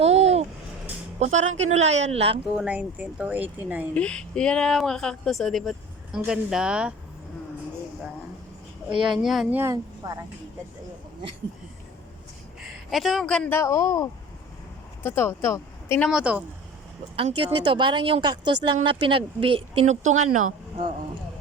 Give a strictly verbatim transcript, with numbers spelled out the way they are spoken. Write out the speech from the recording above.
Oh, o parang kinulayan lang. two nineteen, two eighty-nine. Yan na mga cactus, oh, di ba? Ang ganda. Hmm, di ba? Ayan, yan, yan. Parang higad. Ayoko niyan. Ito yung ganda, oh. To, to, to. Tingnan mo to. Ang cute nito. Parang yung cactus lang na pinag, bi- tinugtungan, no? Oo.